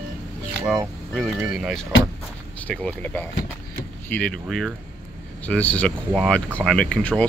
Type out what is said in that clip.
as well. Really, really nice car. Let's take a look in the back. Heated rear. So this is a quad climate control.